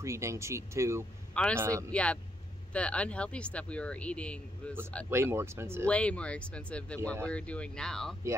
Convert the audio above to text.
Pretty dang cheap too. Honestly, yeah, the unhealthy stuff we were eating was way more expensive. Way more expensive than what we're doing now.